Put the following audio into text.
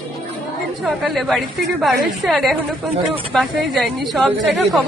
দিন সকালে বাড়ি থেকে বার হচ্ছে আর এখনো পর্যন্ত বাসায় যায়নি। সব জায়গায় খবর।